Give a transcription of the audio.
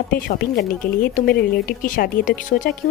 पे शॉपिंग करने के लिए। तो मेरे रिलेटिव की शादी है तो सोचा क्यों।